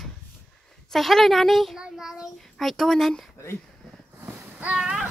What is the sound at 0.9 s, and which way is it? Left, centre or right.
Speech, centre.